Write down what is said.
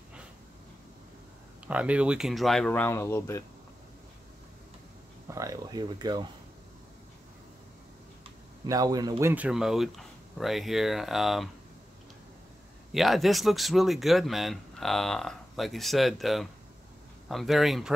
All right, maybe we can drive around a little bit. All right, well, here we go. Now we're in the winter mode right here. Yeah, this looks really good, man. Like I said, I'm very impressed.